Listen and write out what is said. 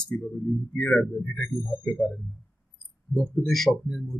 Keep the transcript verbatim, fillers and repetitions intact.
কীভাবে লুকিয়ে রাখবেন, এটা কেউ ভাবতে পারেন না। ভক্তদের স্বপ্নের।